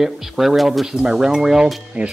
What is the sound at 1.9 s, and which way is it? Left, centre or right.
Speech, right.